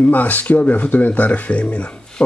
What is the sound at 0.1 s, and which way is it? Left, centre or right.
Speech, left.